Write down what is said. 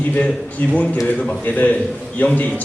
기본 계획을 맡게 될 이영재.